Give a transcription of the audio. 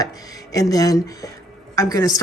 And then I'm going to start.